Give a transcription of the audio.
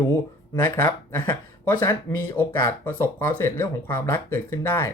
รู้นะครับ เพราะฉะนั้นมีโอกาสประสบความสำเร็จเรื่องของความรักเกิดขึ้นได้